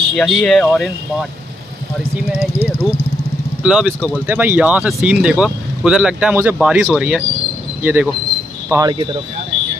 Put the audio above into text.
यही है orange mart और इसी में है ये रूफ क्लब, इसको बोलते हैं भाई। यहाँ से सीन देखो, उधर लगता है मुझे बारिश हो रही है, ये देखो पहाड़ की तरफ।